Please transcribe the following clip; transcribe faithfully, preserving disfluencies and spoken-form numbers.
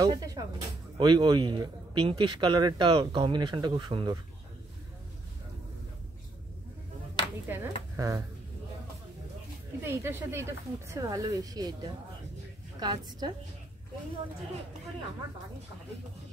সাথে সব। ওই ওই পিঙ্কিশ কালারেরটা কম্বিনেশনটা খুব সুন্দর। এইটা না? হ্যাঁ, কিন্তু এইটার সাথে এটা ফুটছে ভালো বেশি, এটা কাজটা।